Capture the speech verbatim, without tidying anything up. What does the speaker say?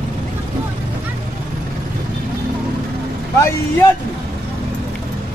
Bayad!